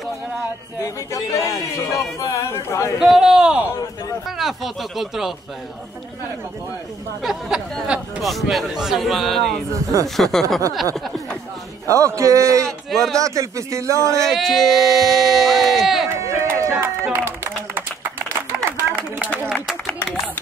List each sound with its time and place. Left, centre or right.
0.8 s speech: left
3.0 s a man's voice: centre
7.2 s a man's voice: centre
11.9 s speech: right
12.6 s speech: centre
13.2 s speech: right
14.1 s speech: centre
16.1 s a sound: right
16.8 s run: right
18.5 s a sound: right
19.5 s a sound: centre